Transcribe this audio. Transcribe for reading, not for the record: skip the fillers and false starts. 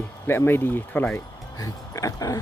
และไม่ดีเท่าไหร่